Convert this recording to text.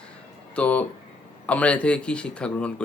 তো আমরা এ থেকে কী শিক্ষা গ্রহণ করি?